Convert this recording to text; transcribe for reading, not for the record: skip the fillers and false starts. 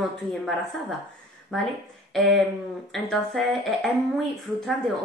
estoy embarazada, ¿vale? Entonces es muy frustrante.